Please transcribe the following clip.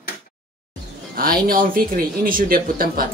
Ah, ini Om Fikri, ini su dia pung tempat.